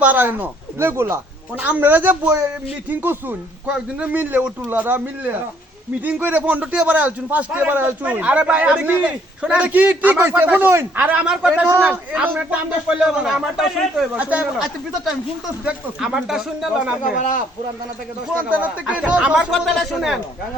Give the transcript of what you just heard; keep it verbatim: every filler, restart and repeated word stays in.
বাড়ায় ন রেগুলা। মানে আপনারা যে মিটিং করছুন কয়েকদিনের মিললে, অটুলারা মিললে মিটিং করে পনেরো টাকা বাড়ায় আলছুন, পাঁচ টাকা বাড়ায় আলছুন। আরে ভাই, আপনি এটা কি শোনেন, এটা কি ঠিক হইছে? আমার কথা শুনুন। আরে আমার কথা এনো- শুনেন, এনো আপনারটা আপনি কইলে হবে না, আমারটাও শুনতে হইব। শুনতে আচ্ছা আচ্ছা, ভিতর টাইম শুনতেছি, দেখতেছি। আমারটা শুনতে লন আপনি। পুরান থানা থেকে দশ পুরান থানা থেকে আচ্ছা, আমার কথাটা শুনেন।